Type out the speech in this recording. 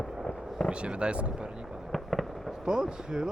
Mi się wydaje z Kopernika. Spod?